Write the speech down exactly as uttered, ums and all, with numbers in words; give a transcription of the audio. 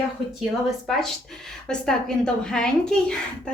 Я хотіла, ось бачите, ось так він довгенький.